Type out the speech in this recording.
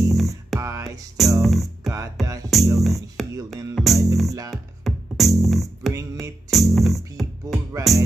I still got the healing, healing light of life. Bring me to the people right.